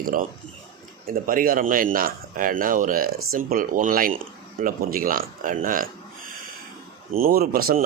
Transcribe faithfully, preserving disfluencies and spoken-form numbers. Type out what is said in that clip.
இந்த பரிகாரம்னா என்ன அப்படின்னா ஒரு சிம்பிள் ஒன்லைனில் புரிஞ்சிக்கலாம். அப்படின்னா நூறு பர்சன்ட்.